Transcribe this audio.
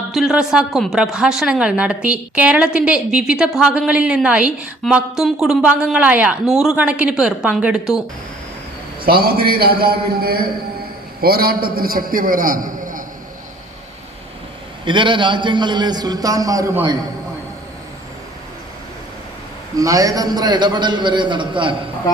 അബ്ദുൽ റസാഖും പ്രഭാഷണങ്ങൾ നടത്തി. കേരളത്തിന്റെ വിവിധ ഭാഗങ്ങളിൽ നിന്നായി മഖ്ദൂം കുടുംബാംഗങ്ങളായ നൂറുകണക്കിന് പേർ പങ്കെടുത്തു. സാമൂതിരി രാജാവിന്റെ പോരാട്ടത്തിന് ശക്തി പകരാൻ ഇതര രാജ്യങ്ങളിലെ സുൽത്താൻമാരുമായി നയതന്ത്ര ഇടപെടൽ വരെ നടത്താൻ.